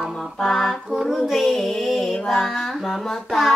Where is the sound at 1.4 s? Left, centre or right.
Centre.